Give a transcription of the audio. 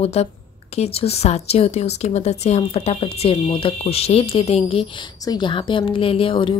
मोदक के जो सांचे होते हैं उसकी मदद से हम फटाफट से मोदक को शेप दे देंगे। सो यहाँ पे हमने ले लिया ओरियो।